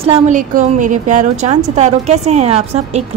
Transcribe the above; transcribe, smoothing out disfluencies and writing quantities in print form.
अस्सलाम वालेकुम मेरे प्यारो चांद सितारों, कैसे हैं आप सब? एक।